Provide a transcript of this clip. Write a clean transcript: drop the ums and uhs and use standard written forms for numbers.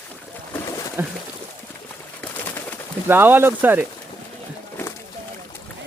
ఇటు రావాలి ఒకసారి.